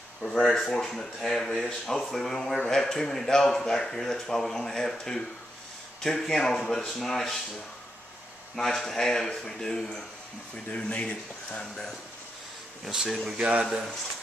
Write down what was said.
We're very fortunate to have this. Hopefully we don't ever have too many dogs back here. That's why we only have two kennels, but it's nice to have if we do need it. And like I said, we got.